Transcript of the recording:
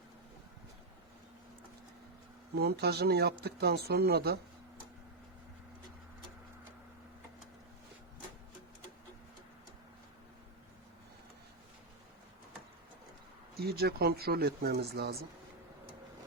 Montajını yaptıktan sonra da iyice kontrol etmemiz lazım.